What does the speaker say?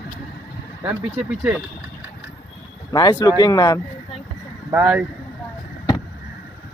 Ma'am पीछे पीछे। Nice looking ma'am. Bye.